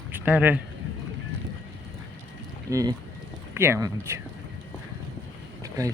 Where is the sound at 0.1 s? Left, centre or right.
Centre.